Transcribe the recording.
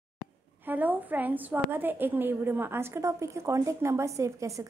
Hello friends, स्वागत है एक नई वीडियो में। आज का टॉपिक है contact number save कैसे।